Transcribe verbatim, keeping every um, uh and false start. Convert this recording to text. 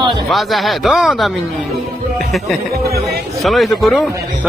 Várzea Redonda, menino. São Luís do Curu?